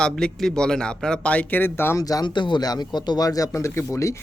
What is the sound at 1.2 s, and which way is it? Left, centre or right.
Speech, left.